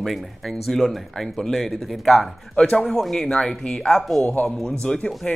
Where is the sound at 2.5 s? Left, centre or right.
Centre.